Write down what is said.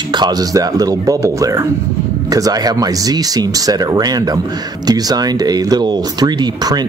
Causes that little bubble there. Because I have my Z-seam set at random, designed a little 3D print.